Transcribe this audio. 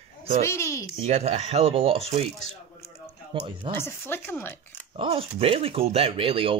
So sweeties. You get a hell of a lot of sweets. What is that? It's a flick and lick. Oh, that's really cool. They're really old.